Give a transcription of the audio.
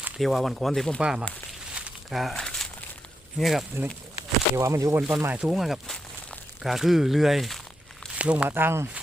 ที่ว่าวันก่อนที่ผมพามา ก็ เนี่ยครับ ที่ว่ามันอยู่บนต้นไม้สูงอะครับ ก็คือเลื่อย ลงมาตั้ง